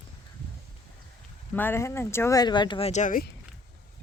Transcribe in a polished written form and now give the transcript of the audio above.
મારે હે ને જવાર વાઢવા જાવી.